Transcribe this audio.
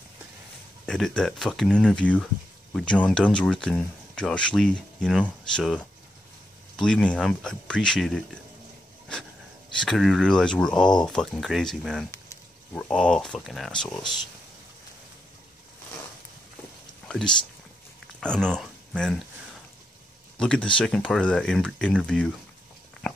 Edit that fucking interview with John Dunsworth and Josh Lee, you know? So, believe me, I appreciate it. You just gotta realize we're all fucking crazy, man. We're all fucking assholes. I don't know, man. Look at the second part of that interview.